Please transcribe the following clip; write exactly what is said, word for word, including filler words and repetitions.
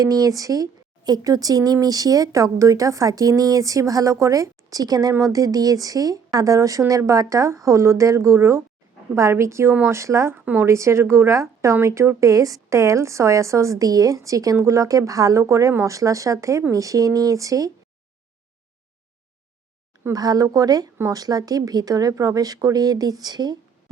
নিয়েছি। একটু চিনি মিশিয়ে টক দইটা ফাটিয়ে নিয়েছি ভালো করে। চিকেনের মধ্যে দিয়েছি আদা রসুনের বাটা, হলুদের গুঁড়ো, বারবিকিউ মশলা, মরিচের গুঁড়া, টমেটোর পেস্ট, তেল, সয়া সস দিয়ে চিকেনগুলোকে ভালো করে মশলার সাথে মিশিয়ে নিয়েছি। ভালো করে মশলাটি ভিতরে প্রবেশ করিয়ে দিচ্ছি।